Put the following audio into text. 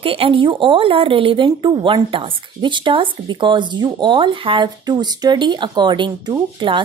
Okay, and you all are relevant to one task. Which task? Because you all have to study according to class.